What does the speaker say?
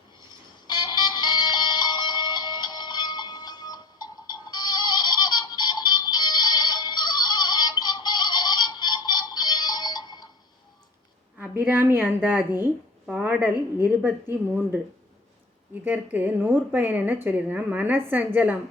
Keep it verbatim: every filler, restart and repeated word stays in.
அபிராமி அந்தாதி பாடல் இருபத்தி மூன்று. இதற்கு நூற்பயன் என்ன சொல்லியிருக்காங்க? மனசஞ்சலம்.